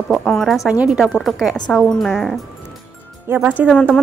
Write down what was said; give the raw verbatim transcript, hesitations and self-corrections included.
Bohong, rasanya di dapur tuh kayak sauna. Ya pasti teman-teman.